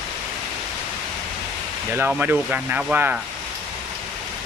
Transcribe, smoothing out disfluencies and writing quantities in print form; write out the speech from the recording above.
เดี๋ยวเรามาดูกันนะครับว่า